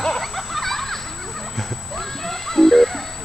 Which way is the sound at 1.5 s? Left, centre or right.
Centre.